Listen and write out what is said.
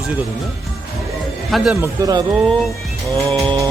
주시거든요. 한 잔 먹더라도.